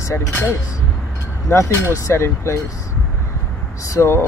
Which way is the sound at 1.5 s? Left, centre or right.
Left.